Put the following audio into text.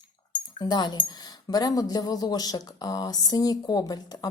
Далі беремо для волошок синій кобальт.